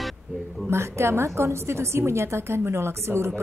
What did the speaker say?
Mahkamah Konstitusi menyatakan menolak seluruh.